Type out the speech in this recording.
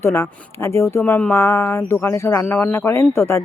না। আর যেহেতু আমার মা দোকানে সব রান্নাবান্না করেন, তো তার।